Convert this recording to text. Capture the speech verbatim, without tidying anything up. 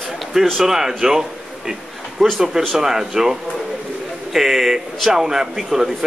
Personaggio, questo personaggio eh, ha una piccola differenza.